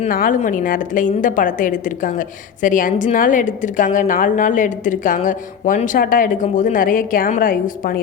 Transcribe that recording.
4 மணி நேரத்தில் இந்த படத்தை எடுத்திருக்காங்க. சரி, 5 நாள் எடுத்திருக்காங்க, 4 நாள் எடுத்திருக்காங்க. ஒன் ஷாட்டாக எடுக்கும்போது நிறைய கேமரா யூஸ் பண்ணி.